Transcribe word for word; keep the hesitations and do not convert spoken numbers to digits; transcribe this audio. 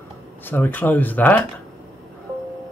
So we close that.